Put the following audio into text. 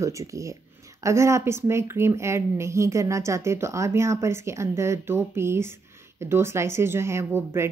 हो चुकी है। अगर आप इसमें क्रीम ऐड नहीं करना चाहते तो आप यहाँ पर इसके अंदर 2 स्लाइसेस जो हैं वो ब्रेड।